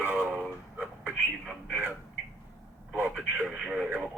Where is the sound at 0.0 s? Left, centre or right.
Right.